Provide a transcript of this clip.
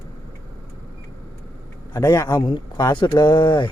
ได้ยังเอาหมุนขวาสุดเลย